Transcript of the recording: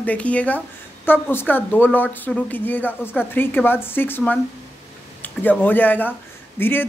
देखिएगा, तब उसका 2 लॉट शुरू कीजिएगा। उसका 3 के बाद 6 मंथ जब हो जाएगा, धीरे।